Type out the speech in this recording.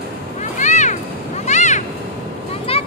Mama! Mama! Mama!